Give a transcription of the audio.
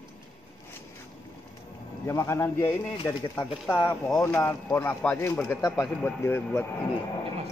Ya makanan dia ini dari getah-getah, pohonan, pohon apa aja yang bergetah pasti buat dia, buat ini.